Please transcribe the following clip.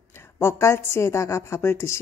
먹갈치에다가 밥을 드시면.